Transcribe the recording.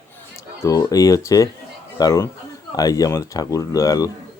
তো এই হচ্ছে কারণ। আর এই যে আমাদের ঠাকুর দয়াল।